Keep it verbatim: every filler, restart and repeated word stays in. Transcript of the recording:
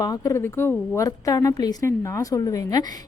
பார்க்குறதுக்கு ஒர்த்தான பிளேஸ்னு நான் சொல்லுவேங்க.